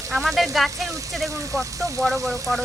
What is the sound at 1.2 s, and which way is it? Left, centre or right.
Speech, right.